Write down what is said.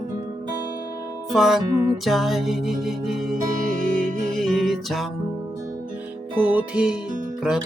ฝังใจ จำ ผู้ที่กระ